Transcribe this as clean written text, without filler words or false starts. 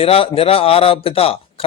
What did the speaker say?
నిరారోపిత.